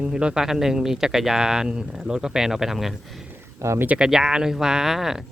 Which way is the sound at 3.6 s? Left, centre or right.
Right.